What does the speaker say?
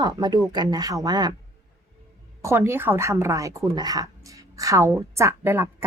มาดูกันนะคะว่า คนที่เขาทำร้ายคุณนะคะ เขาจะได้รับ